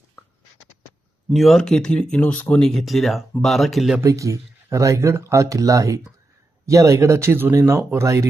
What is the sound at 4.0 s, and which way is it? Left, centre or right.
Speech, right.